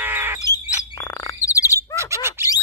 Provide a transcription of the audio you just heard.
(no speech)